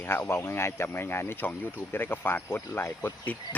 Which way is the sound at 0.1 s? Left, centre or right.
Left.